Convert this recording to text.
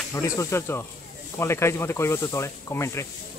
Notice କରିପାରୁଛ କ'ଣ ଲେଖା ହେଇଛି? ମୋତେ କହିବ ତ ତଳେ କମେଣ୍ଟରେ।